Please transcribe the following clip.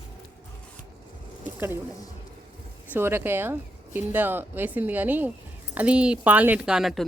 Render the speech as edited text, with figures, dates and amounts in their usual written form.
ఇక్కడ చూడండి, సోరకాయ కింద వేసింది కానీ అది పాలినేట్ కానట్టుంది.